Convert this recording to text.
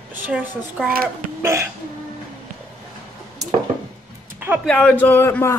Share, subscribe. Hope y'all enjoyed my